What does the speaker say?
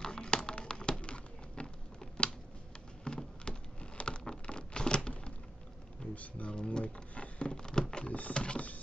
Loosen that. I'm like, this.